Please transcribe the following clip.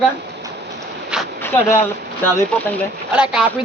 ચાલો, પતંગ લે. અરે કાપી.